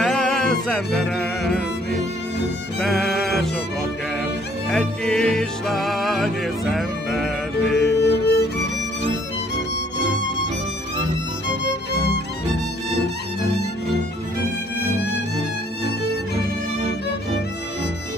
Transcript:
Szenderezni, de sokat kell egy kis lányért szenvedni.